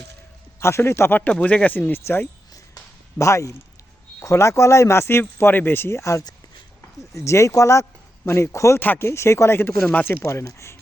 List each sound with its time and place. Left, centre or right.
0.6 s a man's voice: left
1.2 s speech: centre
3.2 s speech: left
8.8 s speech: left
9.0 s speech: left
9.9 s speech: left
10.2 s speech: left